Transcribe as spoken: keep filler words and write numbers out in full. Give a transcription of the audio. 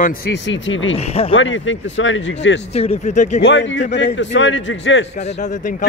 On C C T V. Why do you think the signage exists? Dude, if you think you're Why do you think the signage exists? Got another thing coming.